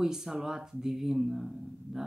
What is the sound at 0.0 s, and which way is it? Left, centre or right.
Speech, centre.